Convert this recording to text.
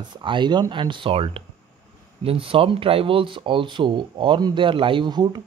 Iron and salt. Then some tribals also earn their livelihood.